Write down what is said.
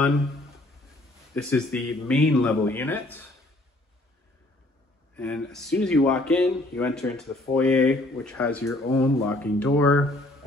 This is the main level unit. And as soon as you walk in, you enter into the foyer, which has your own locking door.